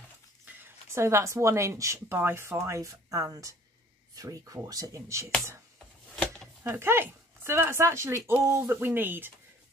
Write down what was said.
So that's 1 inch by 5 3/4 inches. Okay, so that's actually all that we need.